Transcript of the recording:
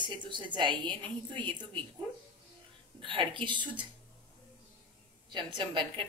इसे तो सजाइए, नहीं तो ये तो बिल्कुल घर की शुद्ध चमचम बनकर।